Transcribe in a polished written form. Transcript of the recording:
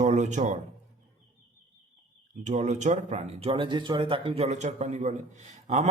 জলচর, জলচর প্রাণী, জলে যে চলে তাকেও জলচর প্রাণী বলে।